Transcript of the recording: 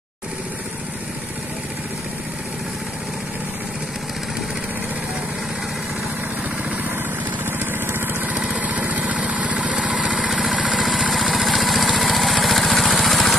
(no speech)